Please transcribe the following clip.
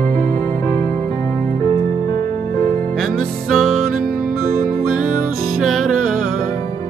And the sun and moon will shatter.